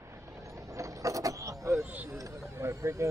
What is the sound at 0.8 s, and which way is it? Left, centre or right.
Mechanisms, right.